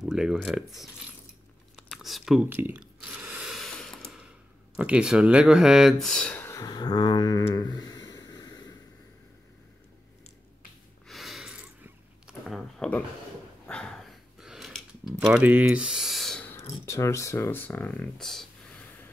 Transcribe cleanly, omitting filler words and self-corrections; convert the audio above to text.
Lego heads. Spooky. Okay, so Lego heads. Hold on. Bodies, torsos, and